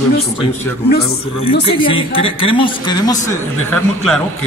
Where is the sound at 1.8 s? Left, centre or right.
Centre.